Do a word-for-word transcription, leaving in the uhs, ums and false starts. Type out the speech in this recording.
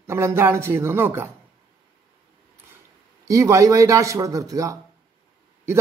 നമ്മൾ എന്താണ് ചെയ്യുന്നത് നോക്കാം. ഈ Y Y dash ഇവിടെ നിർത്തുക.